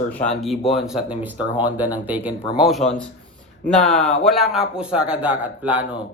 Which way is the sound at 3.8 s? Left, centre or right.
Left.